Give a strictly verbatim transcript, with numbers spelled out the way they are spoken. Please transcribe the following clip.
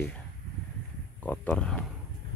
Kotor.